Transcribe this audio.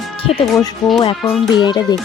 খেতে বসবো। এখন বিরিয়ানিটা।